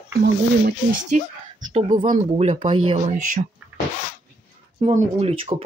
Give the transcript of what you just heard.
Могу им отнести, чтобы Вангуля поела еще. Вангулечка.